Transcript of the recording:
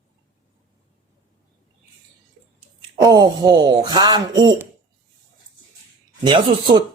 โอ้โห ข้างอุ เหนียวสุดๆ